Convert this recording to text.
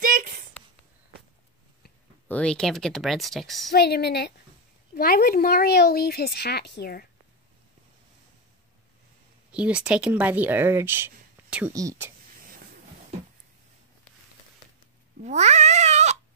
Sticks! Oh, you can't forget the breadsticks. Wait a minute. Why would Mario leave his hat here? He was taken by the urge to eat. What?